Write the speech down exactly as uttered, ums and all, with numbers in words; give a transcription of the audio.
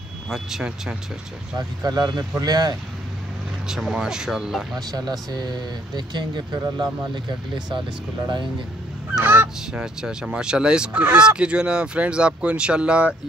अच्छा अच्छा अच्छा अच्छा। बाकी कलर में फुलिया है। अच्छा माशाल्लाह। माशाल्लाह से देखेंगे फिर अल्लाह मालिक अगले साल इसको लड़ाएंगे। अच्छा अच्छा अच्छा माशाल्लाह। इस इसकी जो है ना फ्रेंड्स आपको इंशाल्लाह।